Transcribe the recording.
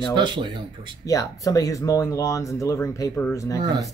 Especially a young person. Yeah, somebody who's mowing lawns and delivering papers and that kind of